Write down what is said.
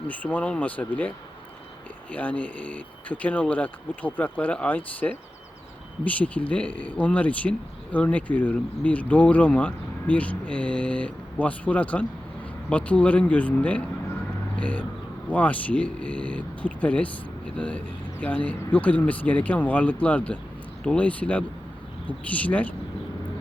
Müslüman olmasa bile yani köken olarak bu topraklara aitse bir şekilde onlar için, örnek veriyorum, bir Doğu Roma, bir Vaspurakan Batılıların gözünde vahşi, putperest ya da yani yok edilmesi gereken varlıklardı. Dolayısıyla bu kişiler